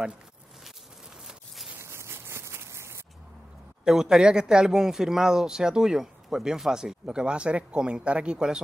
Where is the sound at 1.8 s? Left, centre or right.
Right.